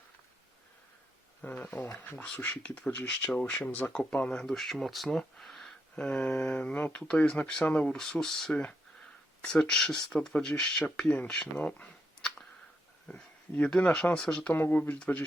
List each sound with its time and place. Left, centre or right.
1.4 s speech: left
3.9 s speech: centre
6.1 s speech: centre
14.5 s speech: left
14.8 s speech: centre